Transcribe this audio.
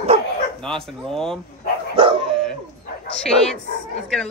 Nice and warm. Yeah. Chance is going to